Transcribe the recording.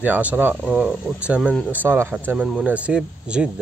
10، والثمن صراحة ثمن مناسب جدا.